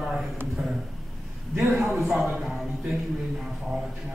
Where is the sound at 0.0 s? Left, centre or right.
Centre.